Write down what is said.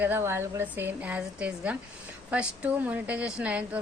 కదా, వాళ్ళు కూడా same as it ఈస్గా ఫస్ట్ మోనిటైజేషన్ అయ్యేంత.